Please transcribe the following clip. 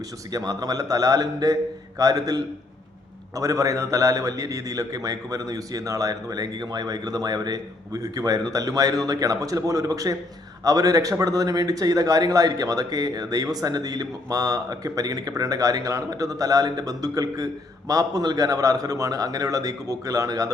വിശ്വസിക്കാം. മാത്രമല്ല, തലാലിൻ്റെ കാര്യത്തിൽ അവർ പറയുന്നത് തലാൽ വലിയ രീതിയിലൊക്കെ മയക്കുമരുന്ന് യൂസ് ചെയ്യുന്ന ആളായിരുന്നു, ലൈംഗികമായി വൈകൃതമായി അവരെ ഉപയോഗിക്കുമായിരുന്നു, തല്ലുമായിരുന്നു എന്നൊക്കെയാണ്. അപ്പോൾ ചിലപ്പോൾ ഒരുപക്ഷെ അവർ രക്ഷപ്പെടുന്നതിന് വേണ്ടി ചെയ്ത കാര്യങ്ങളായിരിക്കാം. അതൊക്കെ ദൈവസന്നിധിയിലും ഒക്കെ പരിഗണിക്കപ്പെടേണ്ട കാര്യങ്ങളാണ്. മറ്റൊന്ന്, തലാലിൻ്റെ ബന്ധുക്കൾക്ക് മാപ്പ് നൽകാൻ അവർ അർഹരുമാണ്. അങ്ങനെയുള്ള നീക്കുപോക്കുകളാണ്.